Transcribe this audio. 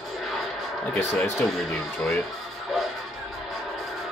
Like I said, I still really enjoy it.